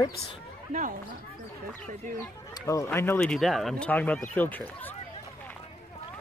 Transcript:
Trips? No, not field trips. They do. Oh, I know they do that. I'm talking about the field trips.